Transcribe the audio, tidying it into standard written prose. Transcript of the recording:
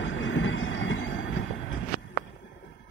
(no speech)